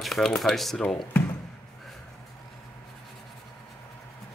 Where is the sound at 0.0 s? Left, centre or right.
Centre.